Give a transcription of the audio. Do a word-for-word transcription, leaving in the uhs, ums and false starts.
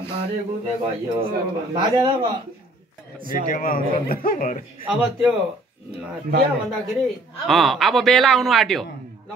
अब त्यो भन्दाखेरि अब बेला आउनु आँट्यो।